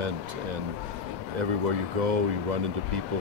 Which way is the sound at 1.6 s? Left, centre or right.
Right.